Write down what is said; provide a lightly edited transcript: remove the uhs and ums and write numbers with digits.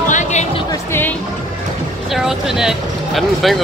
One game to Christine, 0 to Nick. I didn't think